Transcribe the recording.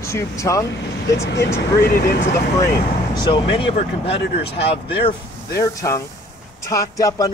Tube tongue that's integrated into the frame. So many of our competitors have their tongue tucked up under.